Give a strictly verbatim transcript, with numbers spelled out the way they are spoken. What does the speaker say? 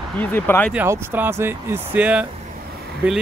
Diese breite Hauptstraße ist sehr belegt.